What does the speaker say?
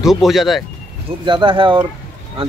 धूप बहुत ज़्यादा है। धूप ज़्यादा है और।